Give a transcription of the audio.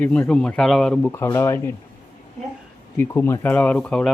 શું મસાલાવાળું બહુ ખવડાવાય નહીં ને? તીખું મસાલાવાળું ખવડાવ.